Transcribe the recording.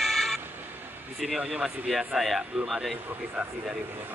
Di sini Onyo masih biasa ya, belum ada improvisasi dari Onyo.